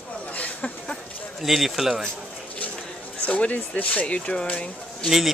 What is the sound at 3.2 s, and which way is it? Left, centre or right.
Speech, left.